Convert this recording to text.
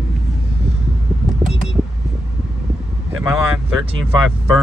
Hit my line, 13.5 firm.